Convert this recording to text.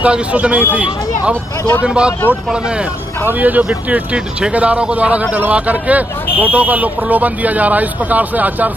की शुद्ध नहीं थी। अब 2 दिन बाद वोट पड़ने हैं, अब ये जो गिट्टी इट्टी ठेकेदारों को द्वारा से डलवा करके वोटों का प्रलोभन दिया जा रहा है। इस प्रकार से आचार।